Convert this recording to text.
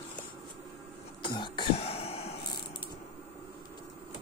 Так.